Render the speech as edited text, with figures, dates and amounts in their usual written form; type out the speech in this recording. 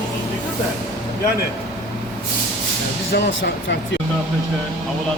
Değildir de yani Bir zaman saati. Tarafta işte havalan.